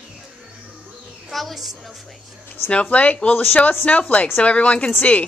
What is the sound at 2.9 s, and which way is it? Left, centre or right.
Speech, left.